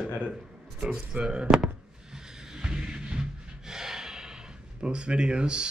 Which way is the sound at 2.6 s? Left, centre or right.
Centre.